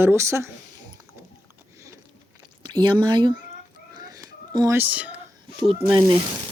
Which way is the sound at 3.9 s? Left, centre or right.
Right.